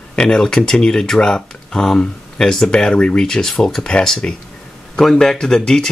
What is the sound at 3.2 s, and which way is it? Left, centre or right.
A man's voice, centre.